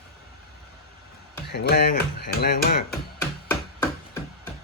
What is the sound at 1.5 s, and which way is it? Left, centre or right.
Speech, left.